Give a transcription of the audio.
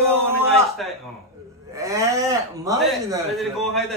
をお願いしたい。マジなやつ。別に後輩た